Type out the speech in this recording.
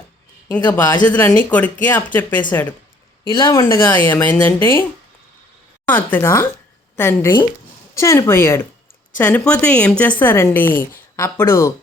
ఇంకా బాధ్యతలన్నీ కొడుక్కి అప్పచెప్పేశాడు. ఇలా ఉండగా ఏమైందంటే అత్తగా తండ్రి చనిపోయాడు. చనిపోతే ఏం చేస్తారండి? అప్పుడు.